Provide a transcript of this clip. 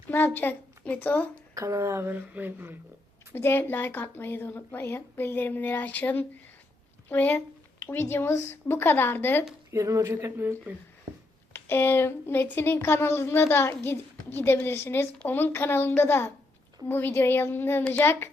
Ne yapacak Meto? Kanala abone olmayı unutmayın. Bir de like atmayı da unutmayın. Bildirimleri açın. Ve videomuz bu kadardı. Yorumları çökertmeyi unutmayın. Metin'in kanalında da gidebilirsiniz. Onun kanalında da bu video yayınlanacak.